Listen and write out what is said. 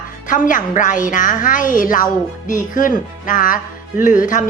ทำอย่างไรนะให้เราดีขึ้นนะคะหรือทำ